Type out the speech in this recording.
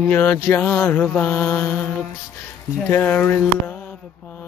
Your jar of hearts and tearing love apart.